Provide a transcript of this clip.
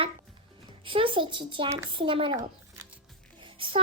Şunu seçeceğim. Sinema roll.